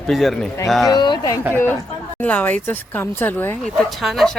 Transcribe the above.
Happy journey. Thank you, thank you. लावायचं काम चालू आहे इथं छान अशा.